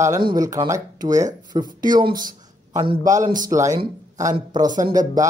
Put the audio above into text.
Will connect to a 50 ohms unbalanced line and present a